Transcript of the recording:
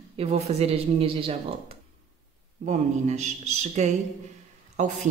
Eu vou fazer as minhas e já volto. Bom, meninas, cheguei ao fim.